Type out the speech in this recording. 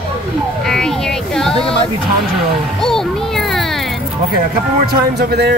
All right, here it goes. I think it might be Tanjiro. Oh, man. Okay, a couple more times over there.